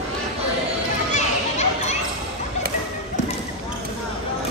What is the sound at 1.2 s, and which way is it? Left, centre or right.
Children playing, left.